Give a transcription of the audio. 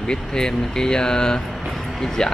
Biết thêm cái giá.